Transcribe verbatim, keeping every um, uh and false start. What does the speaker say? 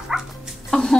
โอ้โห